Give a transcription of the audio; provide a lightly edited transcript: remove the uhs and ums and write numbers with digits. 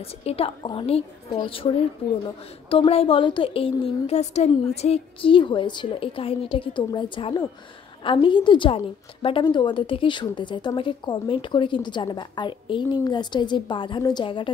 এটা অনেক বছরের পুরনো। তোমরাই বলো তো এই নিম গাছটার নিচে কি হয়েছিল, এই কাহিনীটা কি তোমরা জানো? আমি কিন্তু জানি, বাট আমি তোমাদের থেকেই শুনতে চাই, তো আমাকে কমেন্ট করে কিন্তু জানাবে। আর এই নিম গাছটায় যে বাঁধানো জায়গাটা।